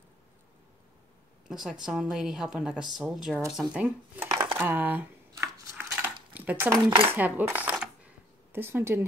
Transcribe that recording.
Looks like some lady helping like a soldier or something. But some of them just have, oops, this one didn't